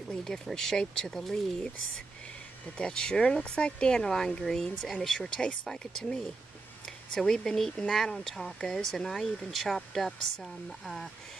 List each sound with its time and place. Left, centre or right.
0.1 s speech: centre
2.8 s speech: centre